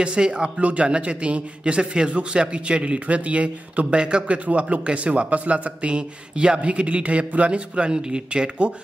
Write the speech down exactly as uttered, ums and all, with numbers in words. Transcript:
जैसे आप लोग जानना चाहते हैं, जैसे फेसबुक से आपकी चैट डिलीट हो जाती है तो बैकअप के थ्रू आप लोग कैसे वापस ला सकते हैं, या अभी की डिलीट है या पुरानी से पुरानी डिलीट चैट को।